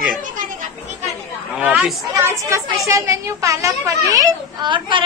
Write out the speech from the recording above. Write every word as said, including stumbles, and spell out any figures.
Office. आज का special menu palak paneer और।